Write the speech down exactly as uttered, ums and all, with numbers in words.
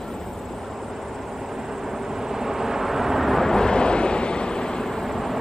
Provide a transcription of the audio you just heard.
(no speech)